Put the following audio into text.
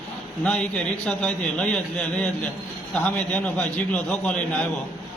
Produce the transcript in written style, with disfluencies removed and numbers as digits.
ના, એ કે રિક્ષા તો અહીંથી લઈ જ લે, લઈ જ લે. તો સામે તેનો ભાઈ જીગલો ધોકો લઈને આવ્યો.